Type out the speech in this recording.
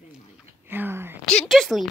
Just leave.